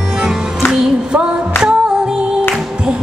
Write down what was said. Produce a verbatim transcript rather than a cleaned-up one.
身を取りて。